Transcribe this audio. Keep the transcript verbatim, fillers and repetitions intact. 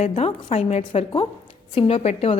ఒక five minutes వరకు సిమ్లో పెట్టి.